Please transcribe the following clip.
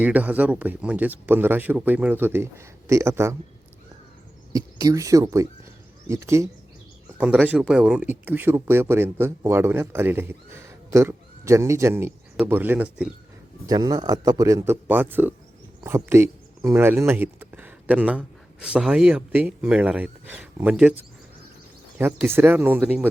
1500 रुपये म्हणजेच 1500 रुपये मिळत होते, ते आता 2100 रुपये इतके, 1500 रुपयावरून 2100 रुपयापर्यंत वाढवण्यात आलेले आहेत. तर ज्यांनी ज्यांनी भरले नसतील, ज्यांना आतापर्यंत 5 हप्ते मिळाले नाहीत, त्यांना 6ही हप्ते मिळणार आहेत. म्हणजेच ह्या तिसऱ्या नोंदणीमध्ये.